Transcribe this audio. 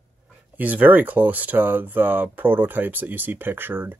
He's very close to the prototypes that you see pictured.